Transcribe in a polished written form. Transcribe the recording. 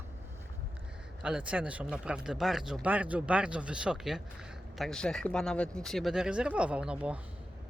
Ale ceny są naprawdę bardzo, bardzo, bardzo wysokie. Także chyba nawet nic nie będę rezerwował, no bo.